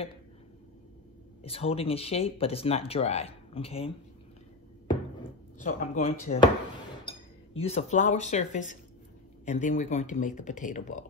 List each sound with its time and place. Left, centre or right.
1.4 s speech: centre
5.8 s speech: centre